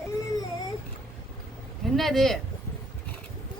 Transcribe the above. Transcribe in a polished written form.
என்னது?